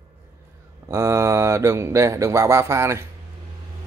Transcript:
Đường vào 3 pha này.